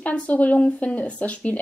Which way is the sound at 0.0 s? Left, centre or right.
Left.